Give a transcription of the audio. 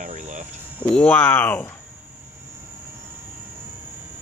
Battery left. Wow.